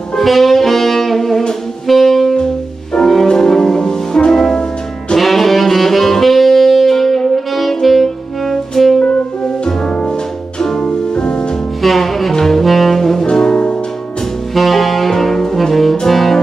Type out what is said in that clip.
(no speech)